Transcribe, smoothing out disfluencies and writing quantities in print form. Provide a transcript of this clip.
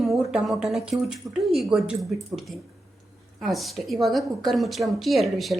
3 ಟೊಮೊಟೊನ ಕಿವುಚ್ಬಿಟ್ಟು ಈ ಗೊಜ್ಜಿಗೆ ಬಿಟ್ಬಿಡ್ತೀನಿ ಅಷ್ಟೆ. ಇವಾಗ ಕುಕ್ಕರ್ ಮುಚ್ಚಳ ಮುಚ್ಚಿ 2 ವಿಷಲ್.